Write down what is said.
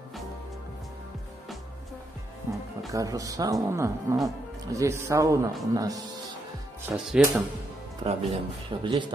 Вот, покажу сауну. Но здесь сауна у нас со светом проблема. Все, здесь.